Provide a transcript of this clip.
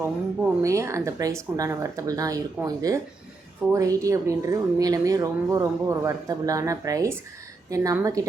ரொம்பவுமே அந்த ப்ரைஸ்க்கு உண்டான வர்த்தபிள் தான் இருக்கும். இது 480 அப்படின்றது உண்மையிலுமே ரொம்ப ரொம்ப ஒரு வர்த்தபிளான ப்ரைஸ். தென் நம்மக்கிட்ட.